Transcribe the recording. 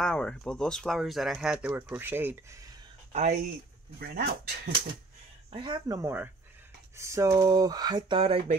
Well, those flowers that I had that were crocheted, I ran out. I have no more. So I thought I'd make